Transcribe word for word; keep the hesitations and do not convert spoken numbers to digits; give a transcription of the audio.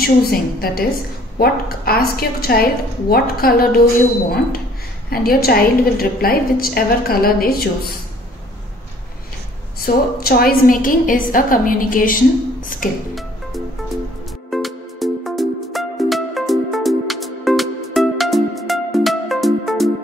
Choosing, that is, what ask your child what color do you want, and your child will reply whichever color they choose. So choice making is a communication skill.